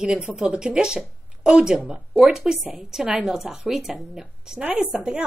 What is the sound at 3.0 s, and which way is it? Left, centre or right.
Speech, right.